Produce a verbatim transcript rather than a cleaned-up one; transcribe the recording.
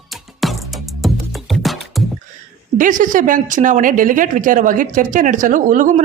DCC bank ಚುನಾವಣೆ delegate ವಿಚಾರವಾಗಿ ಚರ್ಚೆ ನಡೆಸಲು.